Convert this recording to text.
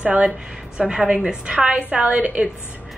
Salad. So I'm having this Thai salad. It's